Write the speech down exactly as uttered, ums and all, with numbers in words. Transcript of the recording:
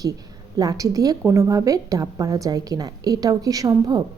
লাঠি দিয়ে কোনোভাবে ডাব পাড়া যায় কিনা, এটাও কি সম্ভব?